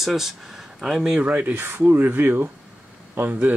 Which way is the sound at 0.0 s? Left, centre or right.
Centre.